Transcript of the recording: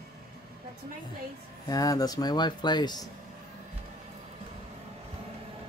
That's my place. Yeah, that's my wife place.